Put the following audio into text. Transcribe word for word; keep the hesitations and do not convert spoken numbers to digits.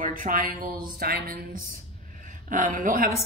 Or triangles, diamonds. Um, I don't have a